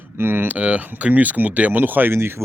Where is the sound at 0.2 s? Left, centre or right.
Right.